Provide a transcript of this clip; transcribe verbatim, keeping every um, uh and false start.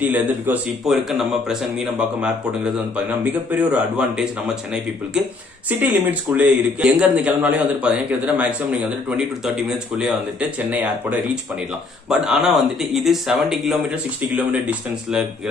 இருந்து. Because இப்போ இருக்க நம்ம பிரசன்ட் மீனம்பாக்கம் ஏர்போர்ட்டுங்கிறது வந்து பாத்தீங்கன்னா மிகப்பெரிய ஒரு அட்வான்டேஜ் நம்ம சென்னை பீப்புளுக்கு. சிட்டி லிமிட்ஸ்குள்ளே இருக்கு. எங்க இருந்து கிளம்பினாலே வந்துட்டு பாத்தீங்கன்னா கிட்டத்தட்ட மேக்ஸிமம் நீங்க வந்துட்டு twenty to thirty மினிட்ஸ்க்குள்ளே வந்துட்டு சென்னை ஏர்போர்ட்டை ரீச் பண்ணிடலாம். பட் ஆனா வந்துட்டு இது seventy kilometre sixty kilometre டிஸ்டன்ஸ்ல.